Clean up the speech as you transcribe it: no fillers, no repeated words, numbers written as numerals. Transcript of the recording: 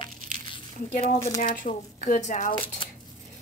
Get all the natural goods out.